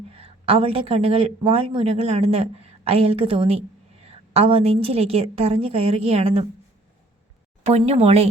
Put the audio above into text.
അവളുടെ കണ്ണുകൾ വാൾമുനകളാണെന്ന് അയാൾക്ക് തോന്നി. അവ നെഞ്ചിലേക്ക് തറഞ്ഞു കയറുകയാണെന്നും. പൊന്നുമോളെ.